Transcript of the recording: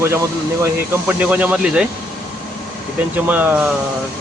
निगोजामधून हे कंपनी निघोजामधलीच आहे की त्यांचे.